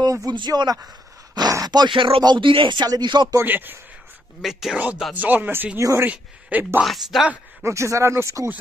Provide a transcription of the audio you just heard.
Non funziona. Ah, poi c'è Roma Udinese alle 18 che metterò DAZN, signori, e basta, non ci saranno scuse.